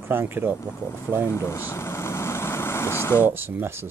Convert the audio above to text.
Crank it up, look what the flame does. Distorts and messes.